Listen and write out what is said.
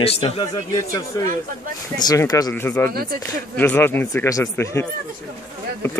Для задницы все есть. Що він каже для задниці? Для задниці, каже, стоїть.